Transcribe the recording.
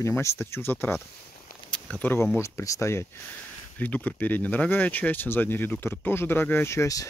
Понимать статью затрат, которая вам может предстоять. Редуктор передний дорогая часть, задний редуктор тоже дорогая часть.